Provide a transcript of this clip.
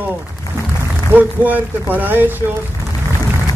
Muy fuerte para ellos.